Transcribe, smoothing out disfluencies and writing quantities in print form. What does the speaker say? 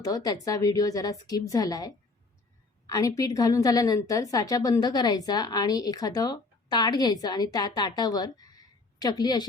त्याचा व्हिडिओ जरा स्किप झाला आहे. आणि पीठ घालून झाल्यानंतर साचा बंद करायचा आणि एखादं ताट घ्यायचं आणि त्या ताटावर चकली अशी.